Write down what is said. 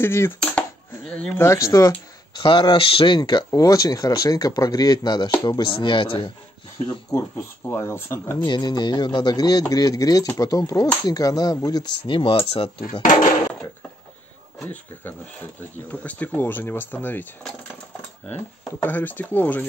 Сидит. Я не Так что хорошенько, очень хорошенько прогреть надо, чтобы снять ее. Чтоб корпус сплавился. Не-не-не, ее надо греть, греть, греть, и потом простенько она будет сниматься оттуда. Как? Видишь, как оно все это делает? Только стекло уже не восстановить. А? Только, говорю, стекло уже не